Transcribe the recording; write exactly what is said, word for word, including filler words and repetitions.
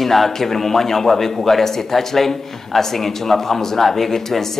Na Kevin Momanyi nabo abekugari ase touchline ase eng'encho ng'a Pamuzo na abegetwe ense.